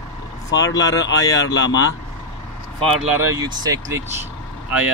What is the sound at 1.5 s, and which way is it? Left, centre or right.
Speech, left.